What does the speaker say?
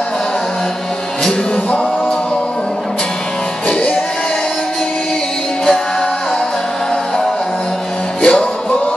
You home and ignite your.